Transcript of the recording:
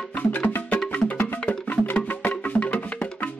(no speech)